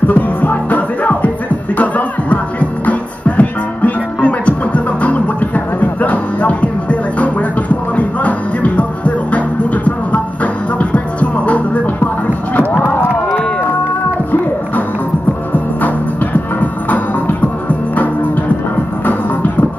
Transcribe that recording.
So easy does it, is it? Because I'm rocking beats, beats, beats. Boom and chewing 'cause I'm doing what just has to be done. Now we in there like swimwear, cause call me hun. Give me hugs, little peck, won't you turn on lots of sex? Love respects to my bros that live on Project Street. Yeah.